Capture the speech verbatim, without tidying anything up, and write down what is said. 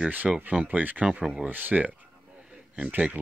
Yourself someplace comfortable to sit and take a